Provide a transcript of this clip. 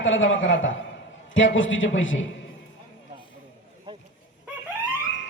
हाताला जमा करा आता त्या कुस्तीचे पैसे.